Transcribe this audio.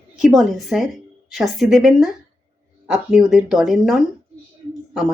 কি বলেন স্যার, শাস্তি দেবেন না? আপনি ওদের দলের নন। আমার।